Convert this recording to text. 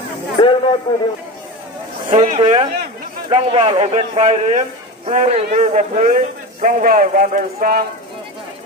Bel nawtu ding Sungte, Tlangval Obed Vairem, Pu Romo Vapui, Tlangval Vanrosang.